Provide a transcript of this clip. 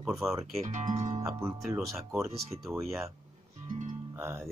Por favor que apunten los acordes que te voy a